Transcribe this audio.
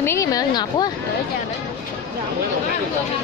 Miếng gì mà ngọt quá.